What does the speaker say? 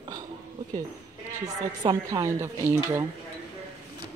Oh, look at, she's like some kind of angel.